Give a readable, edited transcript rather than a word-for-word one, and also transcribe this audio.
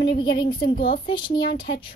I'm going to be getting some glowfish, neon tetra.